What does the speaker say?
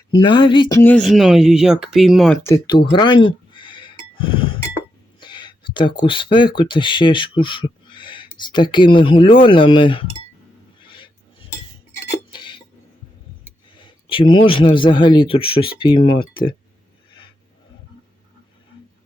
Навіть не знаю, як піймати ту грань в таку спеку та ще ж з такими гульонами. Чи можна взагалі тут щось піймати?